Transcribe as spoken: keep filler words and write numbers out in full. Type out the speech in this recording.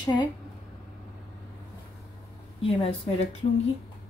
है, ये मैं इसमें रख लूँगी।